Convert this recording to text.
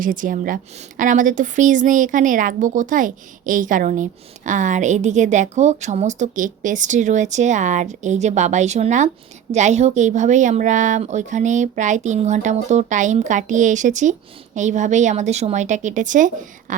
এসেছি আমরা। আর আমাদের তো ফ্রিজ নেই এখানে, রাখবো কোথায়, এই কারণে। আর এদিকে দেখো সমস্ত কেক পেস্ট্রি রয়েছে। আর এই যে বাবাই সোনা, যাই হোক এইভাবেই আমরা ওইখানে প্রায় 3 ঘন্টা মতো টাইম কাটিয়ে এসেছি। এইভাবেই আমাদের সময়টা কেটেছে।